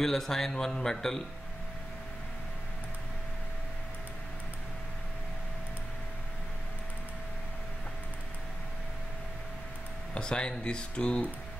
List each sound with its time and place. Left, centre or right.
0.0 s speech: centre
10.1 s speech: centre